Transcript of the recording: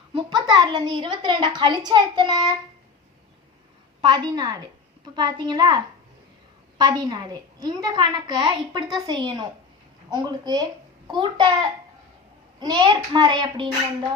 36லேருந்து 22 கழிச்சா எத்தனை? 14. இப்போ பார்த்தீங்களா, 14. இந்த கணக்கை இப்படித்தான் செய்யணும். உங்களுக்கு கூட்ட நேர்மறை அப்படின்னு வந்தால்.